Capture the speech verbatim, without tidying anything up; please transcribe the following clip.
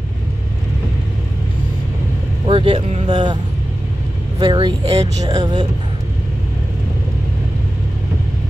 We're getting the very edge of it.